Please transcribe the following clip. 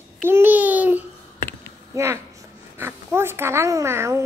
Ini. Nah, aku sekarang mau.